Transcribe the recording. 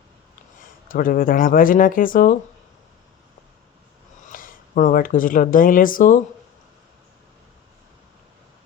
થોડી ધાણા ભાજી નાખીશું. પોણો વાટકો જેટલો દહીં લેશું.